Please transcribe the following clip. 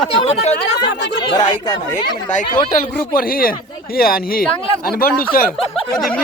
बरं ऐका ना, एक मिनिट ऐका. टोटल ग्रुपवर हे हे आणि हे आणि बंडू सर कधी.